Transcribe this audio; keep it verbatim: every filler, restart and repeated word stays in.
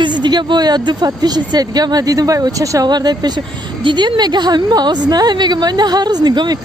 Рӯзи дига бояд ду подписчица дига ма дидум, вай очаша оварда пеш. Дидин, мега, ҳамин маознай, мега, ман ина ҳар рӯз нигоҳ мекунам.